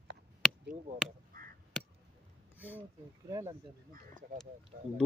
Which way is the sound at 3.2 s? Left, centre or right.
Centre.